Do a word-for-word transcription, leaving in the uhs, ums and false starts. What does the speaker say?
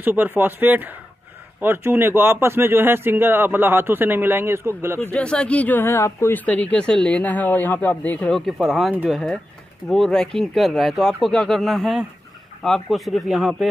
Super phosphate और चूने को आपस में जो है सिंगल मतलब हाथों से नहीं मिलाएंगे इसको, गलत। तो जैसा कि जो है आपको इस तरीके से लेना है। और यहाँ पे आप देख रहे हो कि फरहान जो है वो रैकिंग कर रहा है। तो आपको क्या करना है, आपको सिर्फ यहाँ पे।